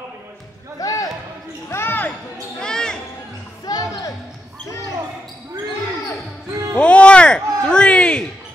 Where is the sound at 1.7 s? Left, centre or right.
Left.